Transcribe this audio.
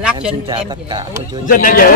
Em xin chào tất cả cô chú anh chị.